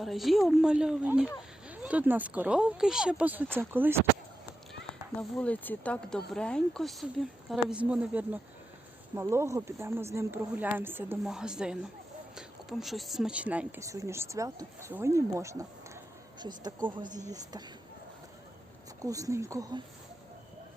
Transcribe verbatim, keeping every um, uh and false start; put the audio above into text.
Гаражі обмальовані. Тут у нас коровки ще пасуться, колись на вулиці так добренько собі. Зараз візьму, навірно, малого, підемо з ним прогуляємося до магазину. Купимо щось смачненьке. Сьогодні ж свято, сьогодні можна щось такого з'їсти. Вкусненького.